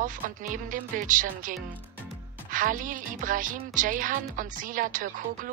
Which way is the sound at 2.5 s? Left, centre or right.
Right.